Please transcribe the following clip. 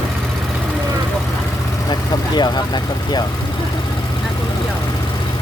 นักท่องเที่ยวครับ นักท่องเที่ยว นักท่องเที่ยว